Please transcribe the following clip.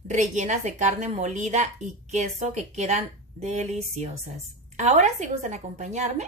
Rellenas de carne molida y queso que quedan deliciosas. Ahora, si gustan acompañarme,